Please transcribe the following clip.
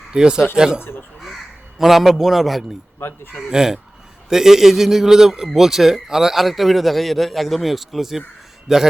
ঠিক আছে, এখন মানে আমার বোন আর ভাগ্নি। হ্যাঁ, তো এই জিনিসগুলো যে বলছে, আরেকটা ভিডিও দেখাই, এটা একদমই এক্সক্লুসিভ দেখাই।